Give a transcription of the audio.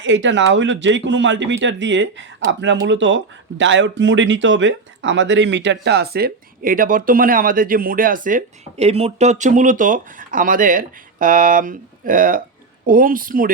এইটা না হইলেও যেই কোনো মাল্টিমিটার দিয়ে আপনারা মূলত ডায়োড মোডে নিতে হবে। আমাদের এই মিটারটা আছে, এটা বর্তমানে আমাদের যে মোডে আছে, এই মোডটা হচ্ছে মূলত আমাদের ওহমস মোডে।